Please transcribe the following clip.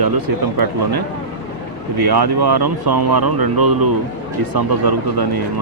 సీతంపేటలోనే. ఇది ఆదివారం, సోమవారం 2 రోజులు ఈ సంత జరుగుతుందని.